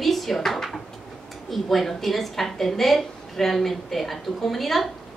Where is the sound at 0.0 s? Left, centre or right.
Centre.